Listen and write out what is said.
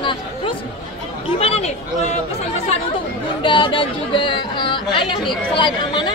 Nah, terus gimana nih pesan-pesan untuk Bunda dan juga ayah nih selain amanah?